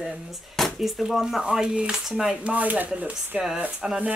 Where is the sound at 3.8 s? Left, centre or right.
Centre.